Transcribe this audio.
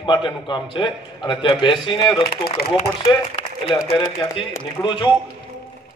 માટેનું કામ છે અને ત્યાં બેસીને રસ્તો કરવો પડશે. એટલે અત્યારે ત્યાંથી નીકળું છું.